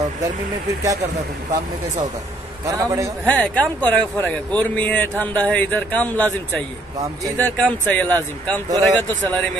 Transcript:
गर्मी में फिर क्या करता तुम, काम में कैसा होता, करना पड़ेगा? है, काम करेगा पड़ेगा, गर्मी है, ठंडा है, इधर काम लाजिम चाहिए। काम चाहिए। इधर काम चाहिए लाजिम, काम करेगा तो सैलरी।